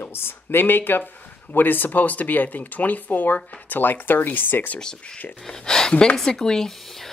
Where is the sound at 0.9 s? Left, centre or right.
Left.